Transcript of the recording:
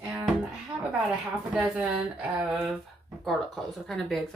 And I have about a half a dozen of garlic cloves. They're kind of big, so